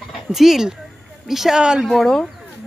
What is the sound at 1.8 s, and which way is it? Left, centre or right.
Speech, centre.